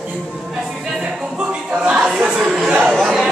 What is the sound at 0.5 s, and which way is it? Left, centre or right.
Music, centre.